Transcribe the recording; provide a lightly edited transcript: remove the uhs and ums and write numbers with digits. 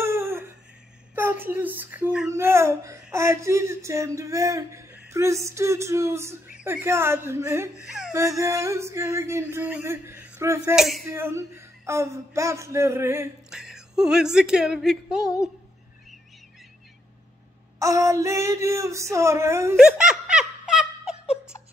Butler School, no. I did attend a very prestigious academy for those going into the profession of butlery. What is the academy called? Our Lady of Sorrows.